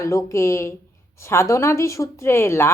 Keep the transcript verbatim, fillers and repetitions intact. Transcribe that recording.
লোকে সাধনাদি সূত্রে।